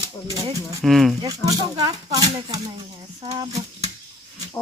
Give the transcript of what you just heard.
एक तो गाछ पहले का नहीं है सब।